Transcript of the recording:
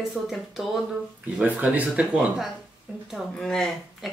Pessoa o tempo todo. E vai ficar nisso até quando? Então. Né? É.